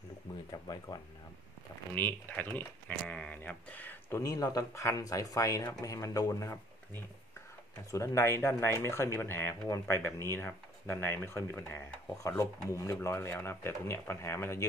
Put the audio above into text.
ลูกมือจับไว้ก่อนนะครับจับตรงนี้ถ่ายตรงนี้ นี่ครับตัวนี้เราจะพันสายไฟนะครับ ไม่ให้มันโดนนะครับนี่ ส่วนด้านในไม่ค่อยมีปัญหาเพราะมันไปแบบนี้นะครับ ด้านในไม่ค่อยมีปัญหาเพราะเขาลบมุมเรียบร้อยแล้วนะครับ แต่ตรงเนี้ยปัญหามันจะเยอะ